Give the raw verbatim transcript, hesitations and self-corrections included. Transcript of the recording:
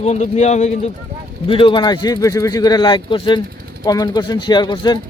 বন্দুক নিয়ে আমি কিন্তু ভিডিও বানাইছি, বেশি বেশি করে লাইক করছেন, কমেন্ট করছেন, শেয়ার করছেন।